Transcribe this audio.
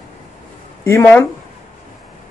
İman.